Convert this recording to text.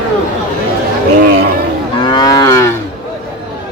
(no speech)